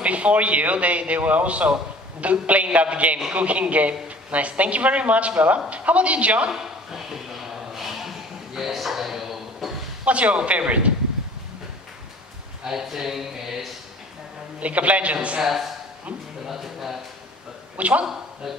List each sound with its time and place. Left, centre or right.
0.0 s a man's voice: right
6.5 s a sound: centre
10.0 s a man's voice: right
12.6 s speech: centre
14.6 s a man's voice: right
15.4 s speech: centre
16.4 s a sound: centre
17.7 s speech: right